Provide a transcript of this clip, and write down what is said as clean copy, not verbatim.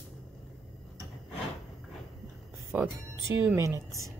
For 2 minutes.